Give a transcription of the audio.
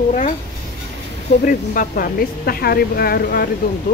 Ura x ubrid n Baṭamis, traḥ Redondo.